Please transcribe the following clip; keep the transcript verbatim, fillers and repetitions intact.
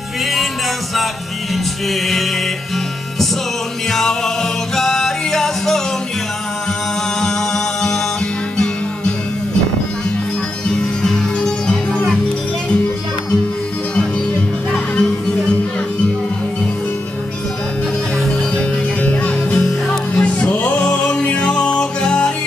Finda Sakice, Sonia, oh caria Sonia. Sonia, oh caria.